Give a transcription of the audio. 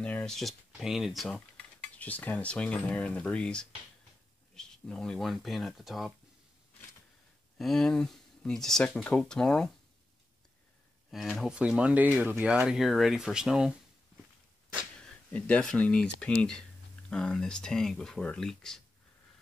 There, it's just painted, so it's just kind of swinging there in the breeze. There's only one pin at the top. And needs a second coat tomorrow. And hopefully Monday it'll be out of here ready for snow. It definitely needs paint on this tank before it leaks.